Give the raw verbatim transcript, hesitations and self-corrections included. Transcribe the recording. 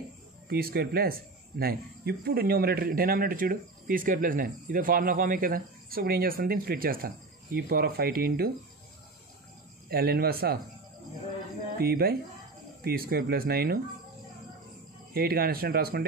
P square plus nine. ఇప్పుడు numerator denominator చూడు, P square plus nine, ఇదే formula ఫామే కదా. సో ఇప్పుడు ఏం చేస్తాను, దీన్ని స్ప్లిట్ చేస్తాను. E power of five t into L inverse of P by P square plus nine, eight constant రాసుకుంటే.